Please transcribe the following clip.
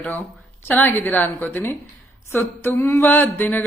ಚೆನ್ನಾಗಿದ್ದೀರಾ ಅನ್ಕೋತೀನಿ. ಸೊ ತುಂಬಾ ದಿನಗಳ.